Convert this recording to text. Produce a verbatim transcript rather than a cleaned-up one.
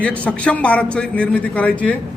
एक सक्षम भारतची निर्मिती करायची आहे.